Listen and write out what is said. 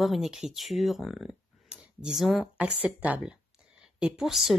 Une écriture, disons, acceptable. Et pour cela,